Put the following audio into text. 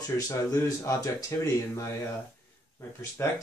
So I lose objectivity in my perspective.